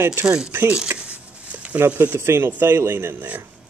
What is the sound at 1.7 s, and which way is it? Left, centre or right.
Speech, right.